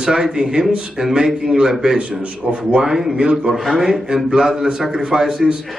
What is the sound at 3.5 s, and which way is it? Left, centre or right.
A man's voice, centre.